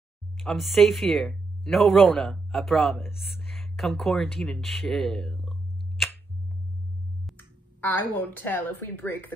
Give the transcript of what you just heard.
I'm safe here. No Rona, I promise. Come quarantine and chill. I won't tell if we break the